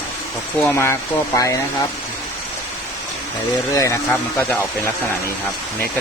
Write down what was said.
พอคั่วมาคั่วไปนะครับ ไปเรื่อยๆนะครับ มันก็จะออกเป็นลักษณะนี้ครับเม็ดก็